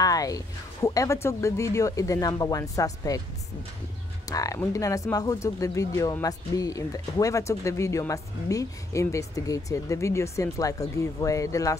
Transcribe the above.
Whoever took the video is the number one suspect. Mwingine anasema whoever took the video must be investigated. The video seems like a giveaway. The last